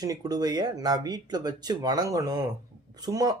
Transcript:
குடுவையை நான் வீட்டில் வச்சு வணங்கணும், சும்மா.